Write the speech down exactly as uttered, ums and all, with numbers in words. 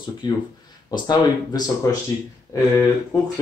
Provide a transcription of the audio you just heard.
Kijów o stałej wysokości. Uchwyt.